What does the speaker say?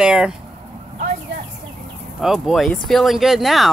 There. Oh boy, he's feeling good now.